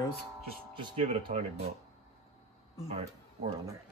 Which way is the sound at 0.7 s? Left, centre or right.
Centre.